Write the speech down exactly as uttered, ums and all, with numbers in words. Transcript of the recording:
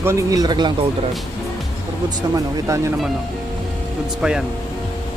Konting heel drag lang, toe drag. Pero goods naman, oh. Kita nyo naman, oh. Goods pa yan.